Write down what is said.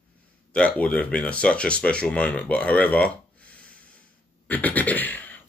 That would have been such a special moment. But however,